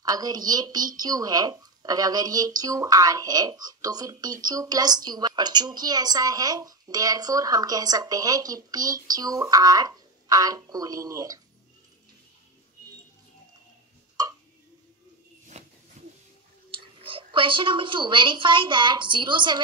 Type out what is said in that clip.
अगर ये PQ है और अगर ये QR है तो फिर PQ plus QR, और चूंकि ऐसा है देयरफॉर हम कह सकते हैं कि PQR are collinear. Question number 2, verify that 07।